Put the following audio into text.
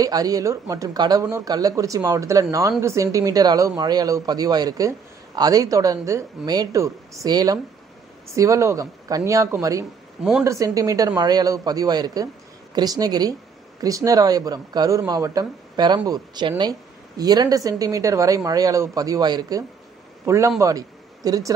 அரியலூர் மற்றும் கடவனூர், கள்ளக்குறிச்சி மாவட்டத்தில் 4 சென்டிமீட்டர் அளவு மழை அளவு பதிவாயிருக்கு. அதைத் தொடர்ந்து மேட்டூர், சேலம், சிவலோகம், கன்னியாகுமரி 3 சென்டிமீட்டர் மழை அளவு பதிவாயிருக்கு. கிருஷ்ணகிரி, கிருஷ்ணராயபுரம், கரூர் மாவட்டம், பெரம்பூர், சென்னை 2 சென்டிமீட்டர் வரை மழை அளவு பதிவாயிருக்கு. புள்ளம்பாடி, திருச்சி.